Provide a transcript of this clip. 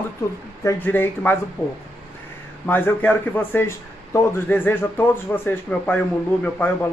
Tudo tem direito mais um pouco. Mas eu quero que vocês todos, desejo a todos vocês que meu pai Omulu, meu pai Obalô